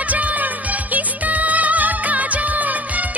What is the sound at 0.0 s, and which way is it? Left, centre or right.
Music of bollywood, right.